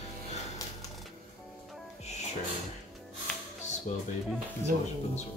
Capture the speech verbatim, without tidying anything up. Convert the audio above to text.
Sure. Swell baby. No.